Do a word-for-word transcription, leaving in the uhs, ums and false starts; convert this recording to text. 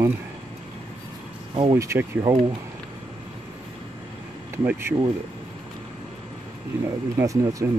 Always check your hole to make sure that you know there's nothing else in.